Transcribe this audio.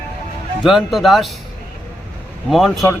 Jayanta Das, Mohan.